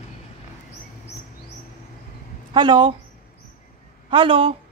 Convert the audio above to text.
Hallo? Hallo?